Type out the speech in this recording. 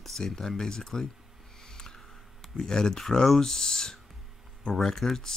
The same time, basically. We added rows or records.